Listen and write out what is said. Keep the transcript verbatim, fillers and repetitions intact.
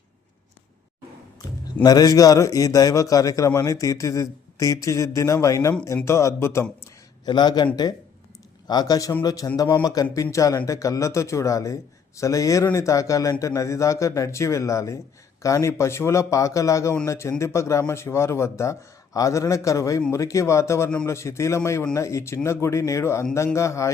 నరేష్ గారు ఈ దైవ కార్యక్రమాన్ని తీర్చిది తీర్చిదిద్దిన వైనం ఎంతో అద్భుతం. ఎలాగంటే ఆకాశంలో చందమామ కనిపించాలంటే కళ్ళతో చూడాలి, సెలయేరుని తాకాలంటే నది దాకా నడిచి వెళ్ళాలి. కానీ పశువుల పాకలాగా ఉన్న చందిప్ప గ్రామ శివారు వద్ద ఆదరణ కరువై మురికి వాతావరణంలో శిథిలమై ఉన్న ఈ చిన్న గుడి నేడు అందంగా హాయి.